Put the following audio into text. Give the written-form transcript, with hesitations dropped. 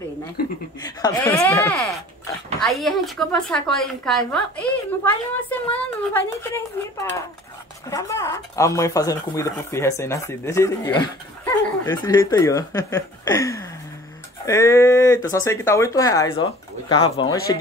Né? É. Aí a gente compra uma sacola de carvão e não vai nem uma semana, não vai nem 3 dias pra acabar. A mãe fazendo comida pro filho recém-nascido. Desse jeito aqui, ó. Desse jeito aí, ó. Eita, só sei que tá R$ 8, ó. Carvão. Eu cheguei.